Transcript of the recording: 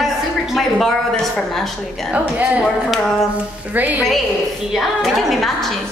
Super cute. I might borrow this from Ashley again. Oh yeah. To work for Rave. Rave. Yeah. We can be matching.